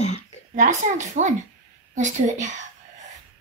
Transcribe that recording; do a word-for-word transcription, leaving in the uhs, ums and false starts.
That sounds fun. Let's do it.